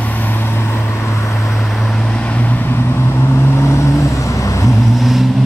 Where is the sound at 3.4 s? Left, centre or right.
Left.